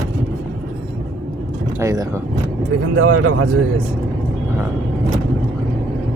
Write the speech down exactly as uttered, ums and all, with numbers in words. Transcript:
এই দেখো, এখান থেকে আবার একটা ভাঁজ হয়ে গেছে। হ্যাঁ।